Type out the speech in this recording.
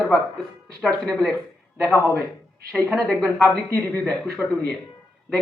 Park star cineplex দেখা হবে, সেইখানে দেখবেন পাবলিক কি রিভিউ দেয় পুষ্পা 2 নিয়ে।